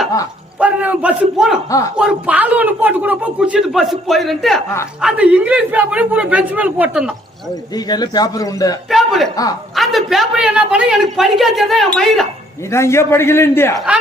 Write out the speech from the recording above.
பாருங்க, பஸ் போனோம். ஒரு பால் ஒண்ணு போட்டு கூட போய் குடிச்சிட்டு பஸ் போயிருன்ட்டு அந்த இங்கிலீஷ் பேப்பரை பூரா பெஞ்ச் மேல போட்டிருந்தான். டீ கையில பேப்பர் உண்டு. பேப்பர். அந்த பேப்பர் என்ன பண்ண, எனக்கு படிக்க தெரியாத என் மயிரா. நீ தான் இங்கே படிக்கல இந்தியா.